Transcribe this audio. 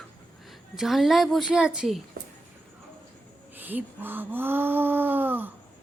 জানলায় বসে আছে। হে বাবা!